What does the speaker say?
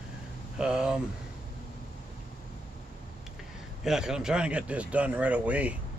Yeah, because I'm trying to get this done right away.